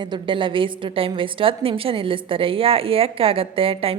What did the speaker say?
ದುಡ್ಡೆಲ್ಲ waste, time waste. 10 ನಿಮಿಷ ನಿಲ್ಲಿಸ್ತಾರೆ. ಯಾಕಾಗತ್ತೆ time?